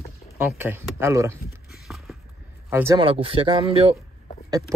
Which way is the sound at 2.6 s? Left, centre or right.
Centre.